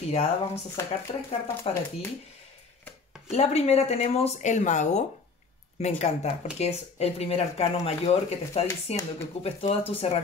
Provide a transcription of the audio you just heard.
Tirada. Vamos a sacar tres cartas para ti. La primera tenemos el Mago. Me encanta porque es el primer arcano mayor que te está diciendo que ocupes todas tus herramientas.